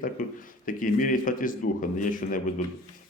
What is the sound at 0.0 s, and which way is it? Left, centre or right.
Speech, left.